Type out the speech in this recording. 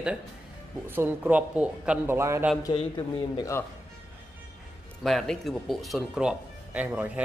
ណាពួកសុនគ្រាប់ពួកកិនបន្លែដើមជ័យគឺមានទាំងអស់បាទនេះគឺពពួកសុនគ្រាប់ S150។